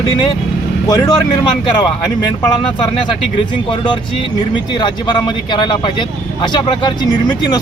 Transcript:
तातडीने कॉरिडॉर निर्माण करावा आणि मेंढपाळांना चरण्यासाठी ग्रेझिंग कॉरिडॉरची निर्मिती राज्यभरामध्ये करायला पाहिजेत. अशा प्रकारची निर्मिती.